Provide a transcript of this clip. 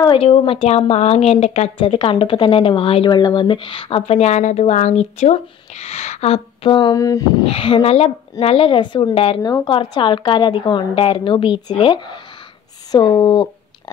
ഒരു മറ്റേ ആ മാങ്ങേന്റെ കച്ചത് കണ്ടപ്പോൾ തന്നെ എന്റെ വായിൽ വെള്ളം വന്ന്. അപ്പം ഞാനത് വാങ്ങിച്ചു. അപ്പം നല്ല നല്ല രസമുണ്ടായിരുന്നു. കുറച്ച് ആൾക്കാരധികം ഉണ്ടായിരുന്നു ബീച്ചിൽ. സോ.